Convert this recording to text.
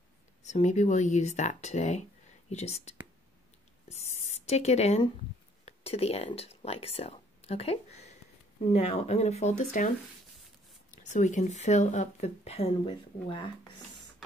So maybe we'll use that today. You just stick it in to the end like so, okay? Now I'm going to fold this down so we can fill up the pen with wax.